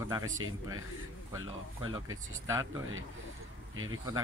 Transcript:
Ricordare sempre quello che c'è stato e ricordare.